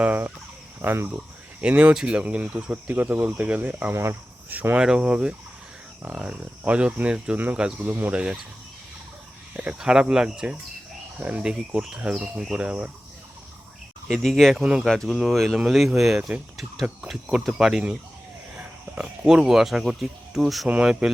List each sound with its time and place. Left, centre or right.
0.0 s speech: right
1.6 s speech: centre
3.9 s speech: right
4.4 s speech: right
4.8 s speech: centre
9.7 s speech: centre
11.5 s speech: centre
14.1 s speech: centre
14.6 s speech: centre
14.8 s speech: centre
18.5 s a sound: right
19.2 s speech: centre